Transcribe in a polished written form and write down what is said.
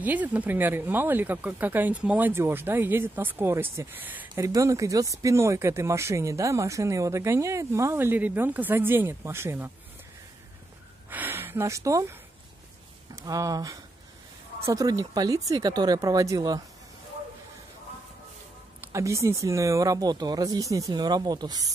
Едет, например, мало ли какая-нибудь молодежь, да, и едет на скорости. Ребенок идет спиной к этой машине, да, машина его догоняет, мало ли ребенка заденет машина. На что сотрудник полиции, которая проводила объяснительную работу, разъяснительную работу с